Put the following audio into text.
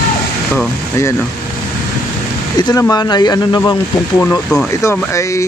Oh, ayan oh. Ito naman ay ano namang puno to. Ito ay